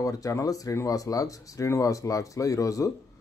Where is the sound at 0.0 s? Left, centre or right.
Left.